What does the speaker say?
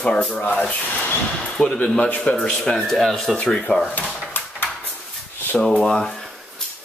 Car garage would have been much better spent as the 3-car. So.